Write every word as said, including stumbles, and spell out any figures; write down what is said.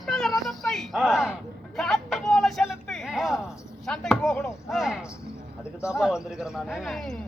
ரதத்தை காத்து போல செலுத்து சண்டைக்கு போகணும். அதுக்கு தாப்பா வந்திருக்கிறேன் நானு.